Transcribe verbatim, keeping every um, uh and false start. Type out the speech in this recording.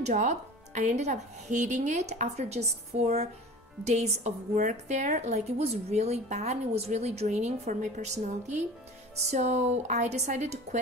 Job. I ended up hating it after just four days of work there. Like, it was really bad and it was really draining for my personality. So I decided to quit.